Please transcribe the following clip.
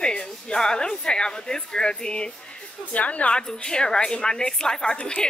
Y'all, let me tell y'all what this girl did. Y'all know I do hair, right? In my next life, I do hair.